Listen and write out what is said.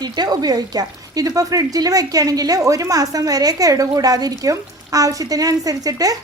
ഉപയോഗിക്കാം. ഇതിപ്പോൾ ഫ്രിഡ്ജിൽ വെക്കുകയാണെങ്കിൽ ഒരു മാസം വരെ കേടുകൂടാതിരിക്കും. ആവശ്യത്തിനനുസരിച്ചിട്ട്.